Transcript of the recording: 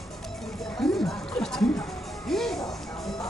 맛있지?